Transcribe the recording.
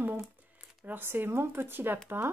Alors c'est Mon Petit Lapin.